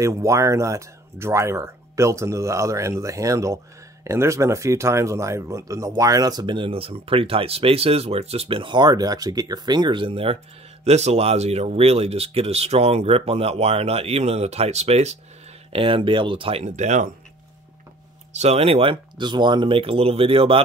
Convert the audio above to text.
A Wirenut driver built into the other end of the handle. And there's been a few times when the wire nuts have been in some pretty tight spaces where it's just been hard to actually get your fingers in there. This allows you to really just get a strong grip on that wire nut, even in a tight space, and be able to tighten it down. So anyway, just wanted to make a little video about